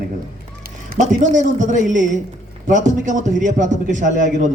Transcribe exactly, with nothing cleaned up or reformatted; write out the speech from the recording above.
ಮತ್ತು ಇನ್ನೊಂದೇನು ಅಂತಂದರೆ, ಇಲ್ಲಿ ಪ್ರಾಥಮಿಕ ಮತ್ತು ಹಿರಿಯ ಪ್ರಾಥಮಿಕ ಶಾಲೆ ಆಗಿರೋದ್ರಿಂದ.